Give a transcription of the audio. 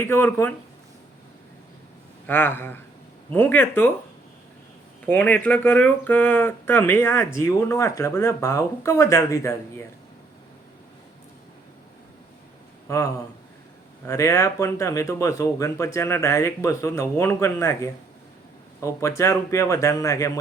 કે ઓળખોણ? હા હા, હું કહેતો ફોન એટલે કર્યો કે તમે આ જીઓનો આટલા બધા ભાવ શું કામ વધારી દીધા છે યાર? હા હા, અરે આ પણ તમે તો 249ના ડાયરેક્ટ 299 કરી નાખ્યા. હવે 50 રૂપિયા વધારી નાખ્યા.